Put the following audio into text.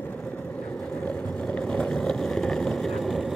(no speech)